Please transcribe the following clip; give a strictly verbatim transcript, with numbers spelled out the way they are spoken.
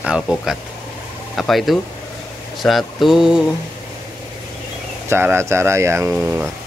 Alpokat. Apa itu? Satu cara-cara yang